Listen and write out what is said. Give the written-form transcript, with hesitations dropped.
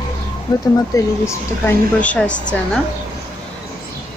В этом отеле есть вот такая небольшая сцена.